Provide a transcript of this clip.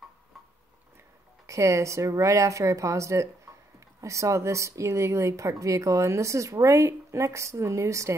Okay, so right after I paused it, I saw this illegally parked vehicle, and this is right next to the newsstand.